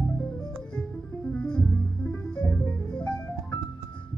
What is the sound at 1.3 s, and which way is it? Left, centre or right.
Music, centre.